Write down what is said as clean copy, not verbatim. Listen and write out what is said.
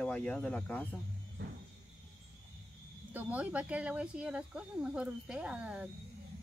Vaya de la casa. Tomó y para qué le voy a decir yo las cosas, mejor usted haga.